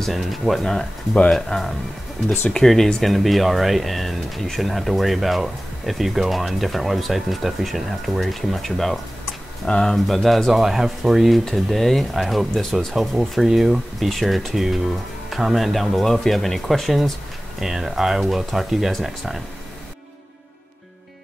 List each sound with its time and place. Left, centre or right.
0.0 s speech: centre
0.7 s speech: left
1.3 s speech: centre
9.9 s speech: centre
17.6 s speech: centre